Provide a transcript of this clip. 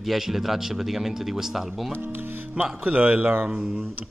10 le tracce praticamente di quest'album. Ma quella è la.